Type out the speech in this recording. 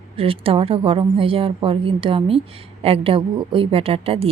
তাওয়াটা গরম হয়ে যাওয়ার পর কিন্তু আমি এক ডাবু ওই ব্যাটারটা দিয়ে।